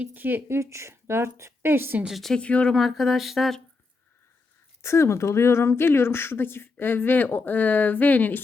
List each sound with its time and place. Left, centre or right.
0.0 s speech: right
0.6 s a woman's voice: right
2.3 s speech: left
2.7 s speech: centre
4.8 s a woman's voice: left